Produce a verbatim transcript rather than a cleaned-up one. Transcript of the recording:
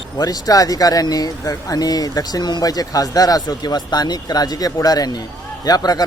वरिष्ठ अधिकाऱ्यांनी द- आणि दक्षिण मुंबईचे खासदार असो किंवा स्थानिक राजकीय पुढाऱ्यांनी या प्रकरणात.